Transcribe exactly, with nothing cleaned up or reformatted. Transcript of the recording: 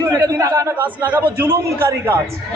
দুইটা জিনিস আমরা গাছ লাগাবো, জুলুমকারী গাছ।